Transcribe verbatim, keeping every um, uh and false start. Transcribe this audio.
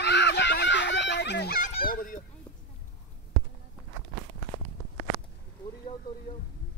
बहुत बढ़िया। तोरी जाओ तोरी जाओ।